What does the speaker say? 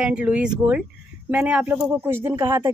Louis gold. मैंने आप लोगों को कुछ दिन कहा था।